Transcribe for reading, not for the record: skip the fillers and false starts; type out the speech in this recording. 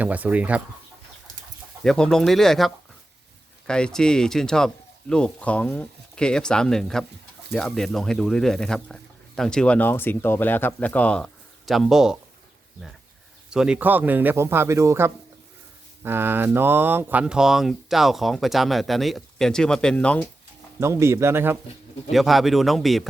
จังหวัดสุรินทร์ครับ เดี๋ยวผมลงเรื่อยๆครับ ใครที่ชื่นชอบลูกของ KF31 ครับ เดี๋ยวอัปเดตลงให้ดูเรื่อยๆนะครับ ตั้งชื่อว่าน้องสิงโตไปแล้วครับ แล้วก็จัมโบ้ นะ ส่วนอีกคอกหนึ่งเดี๋ยวผมพาไปดูครับ น้องขวัญทองเจ้าของประจำอะแต่นี้เปลี่ยนชื่อมาเป็นน้องบีบแล้วนะครับ เดี๋ยวพาไปดูน้องบีบ